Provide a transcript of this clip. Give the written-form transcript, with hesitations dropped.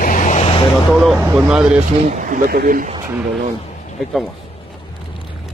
Pero todo con madre, es un piloto bien chingonón. Ahí estamos.